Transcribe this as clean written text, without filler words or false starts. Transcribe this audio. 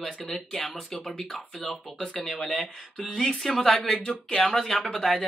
Device के अंदर cameras के ऊपर भी काफी ज्यादा फोकस करने वाला है। तो लीक्स के मुताबिक जो कैमरास यहाँ पे बताया जा